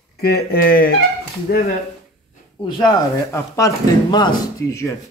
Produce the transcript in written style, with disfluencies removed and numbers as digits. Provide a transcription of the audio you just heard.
Che si deve usare, a parte il mastice.